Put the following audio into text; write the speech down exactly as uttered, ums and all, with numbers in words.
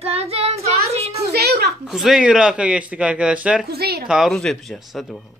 Taarruz Kuzey Irak. Kuzey Irak'a geçtik arkadaşlar. Kuzey Irak. Taarruz yapacağız. Hadi bakalım.